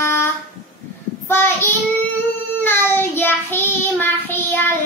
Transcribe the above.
Fa innal jahima hiyal.